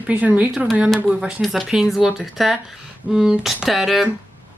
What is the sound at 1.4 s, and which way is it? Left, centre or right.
Speech, centre.